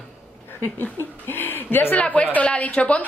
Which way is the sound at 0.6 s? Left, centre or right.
Left.